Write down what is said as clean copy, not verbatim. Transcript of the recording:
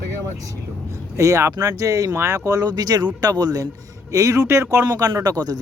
থেকে আমার ছিল। এই আপনার যে এই মায়াকল অবধি যে রুটটা বললেন, এই রুটের কর্মকাণ্ডটা কতদিন?